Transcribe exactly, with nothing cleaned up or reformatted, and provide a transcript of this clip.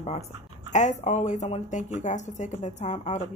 Box. As always, I want to thank you guys for taking the time out of